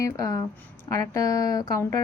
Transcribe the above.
আর একটা কাউন্টার।